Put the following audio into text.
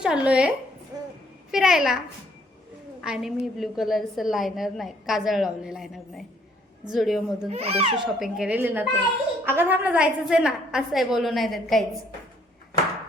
चाललोय फिरायला आणि मी ब्ल्यू कलरचं लायनर नाही, काजळ लावले, लायनर नाही. झुडिओमधून त्या दिवशी शॉपिंग केलेली ना ते. अगं थांब ना, जायचंच आहे ना. असं आहे, बोलू नाही देत काहीच.